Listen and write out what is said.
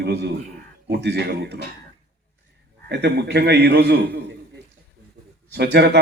ఈరోజు పూర్తి చేయగలుగుతున్నాం. అయితే ముఖ్యంగా ఈరోజు స్వచ్ఛ.